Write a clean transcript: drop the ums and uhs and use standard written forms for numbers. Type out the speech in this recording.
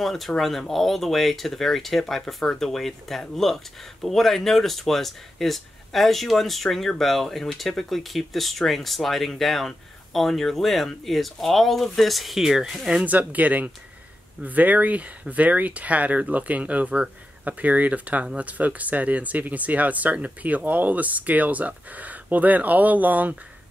Wanted to run them all the way to the very tip. I preferred the way that that looked. But what I noticed is as you unstring your bow, and we typically keep the string sliding down on your limb, is all of this here ends up getting very, very tattered looking over a period of time. Let's focus that in, see if you can see how it's starting to peel all the scales up. Well, then all along